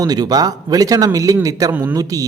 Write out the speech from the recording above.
രൂപ, വെളിച്ചെണ്ണ milling litre 300.